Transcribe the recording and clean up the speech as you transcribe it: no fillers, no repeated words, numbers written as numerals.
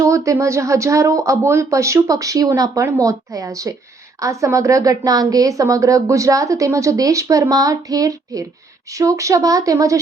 તેમજ હજારો અબોલ પશુ પક્ષીઓના પણ મોત થયા છે. આ સમગ્ર ઘટના અંગે સમગ્ર ગુજરાત તેમજ દેશભરમાં ઠેર ઠેર શોકસભા તેમજ